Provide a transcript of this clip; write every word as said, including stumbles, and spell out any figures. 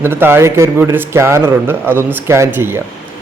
എന്നിട്ട് താഴേക്ക് വരുമ്പോൾ ഇവിടെ ഒരു സ്കാനറുണ്ട്, അതൊന്ന് സ്കാൻ ചെയ്യുക.